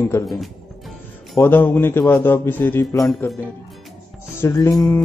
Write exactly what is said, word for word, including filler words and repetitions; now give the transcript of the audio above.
कर दें। पौधा उगने के बाद आप इसे रीप्लांट कर दें। सीडलिंग।